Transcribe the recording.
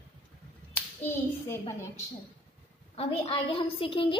ई से बने अक्षर। अभी आगे हम सीखेंगे।